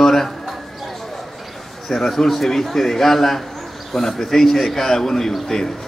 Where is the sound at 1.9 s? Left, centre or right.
Centre.